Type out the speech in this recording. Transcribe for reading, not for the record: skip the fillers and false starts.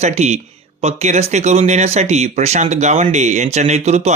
पक्के रस्ते करून देण्यासाठी प्रशांत गावंडे यांच्या नेतृत्वात.